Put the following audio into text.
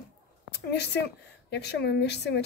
Якщо ми між цими